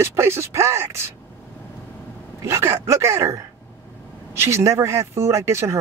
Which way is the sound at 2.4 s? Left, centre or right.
Right.